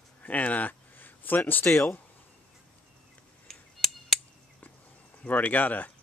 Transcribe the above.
And a flint and steel. I've already got a